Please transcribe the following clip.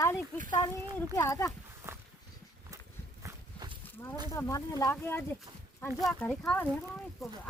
40-45 રૂપિયા હતા. મારા બેટા મને લાગે આજે. અને જો આ ઘરે ખાવા રહેવાનું.